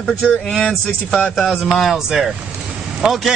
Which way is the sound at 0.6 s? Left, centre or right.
Centre.